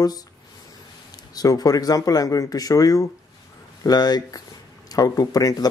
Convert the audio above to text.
So for example, I'm going to show you like how to print the